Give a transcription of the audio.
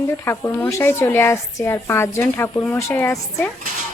কিন্তু ঠাকুরমশাই চলে আসছে, আর 5 জন ঠাকুরমশাই আসছে।